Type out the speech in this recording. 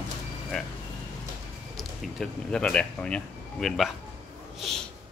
Đấy. Hình thức rất là đẹp các bác nhé, nguyên bản.